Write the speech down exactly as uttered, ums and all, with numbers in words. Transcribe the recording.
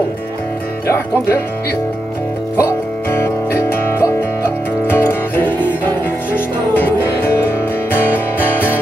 Ja, komt hè. Vier, vijf, één, twee, drie. Hey, waar is.